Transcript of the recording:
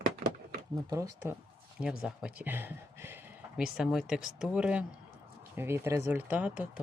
Ну, просто я в захваті. Від самої текстури, від результату.